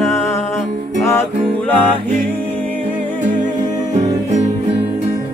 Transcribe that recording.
Aku lahir.